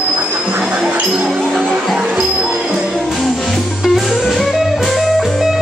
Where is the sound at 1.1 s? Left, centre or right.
Centre.